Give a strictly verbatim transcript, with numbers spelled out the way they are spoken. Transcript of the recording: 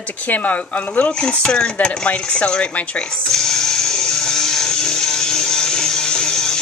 To Kim, I'm a little concerned that it might accelerate my trace.